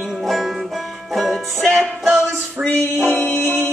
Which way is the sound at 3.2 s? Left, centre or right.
Centre.